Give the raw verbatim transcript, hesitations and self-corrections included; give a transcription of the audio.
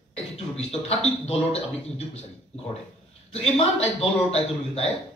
Eighty two rupees. তো thirty ডলাৰতে আপুনি into কৰি চাবি ঘৰতে। তো ইমান তাই ডলাৰ তাই তো লৈ তাই।